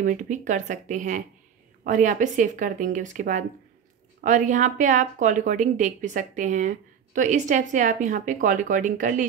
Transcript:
Limit भी कर सकते हैं और यहाँ पे सेव कर देंगे उसके बाद। और यहाँ पे आप कॉल रिकॉर्डिंग देख भी सकते हैं। तो इस टाइप से आप यहाँ पे कॉल रिकॉर्डिंग कर लीजिए।